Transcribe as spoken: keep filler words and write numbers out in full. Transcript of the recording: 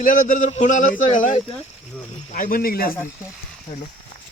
दिल्यानंतर जर फोन आला सगळा काय पण निघले असते.